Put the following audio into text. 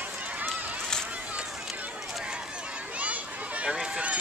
Every 15